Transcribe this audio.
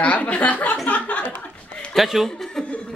Cachu.